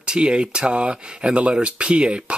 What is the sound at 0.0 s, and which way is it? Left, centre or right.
Speech, right.